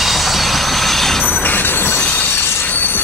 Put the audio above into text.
(no speech)